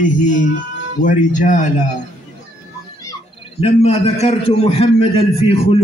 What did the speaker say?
ورجالا. لما ذكرت محمدا في.